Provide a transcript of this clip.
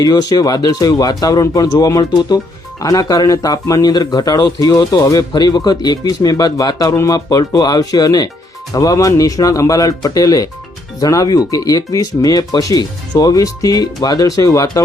રહ્યો છે. વાદળછાયું વાતાવરણ પણ જોવા મળતું હતું. આના કારણે તાપમાનની અંદર ઘટાડો થયો હતો. હવે ફરી વખત 21 મે બાદ વાતાવરણમાં પલટો આવશે અને હવામાન નિષ્ણાત અંબાલાલ પટેલે જણાવ્યું કે 21 મે પછી 24થી વાદળછાયું વાતાવરણ.